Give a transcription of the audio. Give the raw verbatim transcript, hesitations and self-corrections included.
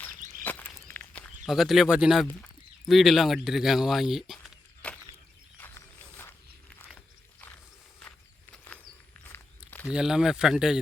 பக்கத்துலேயே பார்த்தீங்கன்னா வீடெல்லாம் கட்டிருக்காங்க வாங்கி. இது எல்லாமே ஃப்ரண்டேஜ்.